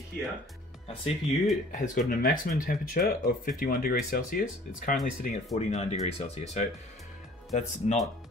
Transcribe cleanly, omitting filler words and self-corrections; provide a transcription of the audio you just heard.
Here, our CPU has got a maximum temperature of 51 degrees Celsius. It's currently sitting at 49 degrees Celsius. So that's not